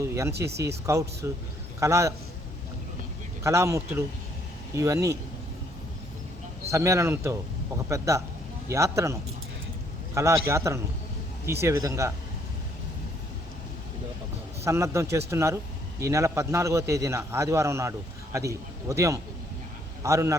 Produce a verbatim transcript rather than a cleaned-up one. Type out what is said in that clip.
NCC, scouts, కళా కళామూర్తులు ఇవన్నీ సమ్మేళనంతో ఒక పెద్ద యాత్రను, కళా జాతరను తీసే విధంగా సన్నద్ధం చేస్తున్నారు. ఈ నెల పద్నాలుగవ తేదీన ఆదివారం నాడు అది ఉదయం ఆరున్నర.